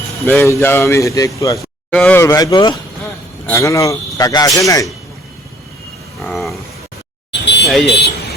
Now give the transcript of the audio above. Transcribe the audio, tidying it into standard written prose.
বেশ, যাও, আমি হেঁটে একটু আসি। ও ভাইপো, এখনো কাকা আসে নাই? এই যে।